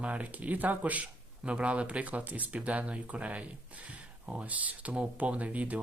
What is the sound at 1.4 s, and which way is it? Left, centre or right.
Speech, right.